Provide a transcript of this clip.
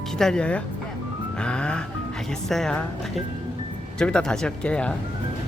기다려요? 아, 알겠어요. 좀 이따 다시 올게요.